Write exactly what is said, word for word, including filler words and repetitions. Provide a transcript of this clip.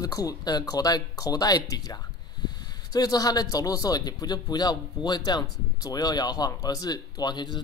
是裤呃口袋口袋底啦。所以说他在走路的时候也不就不要不会这样子左右摇晃，而是完全就是。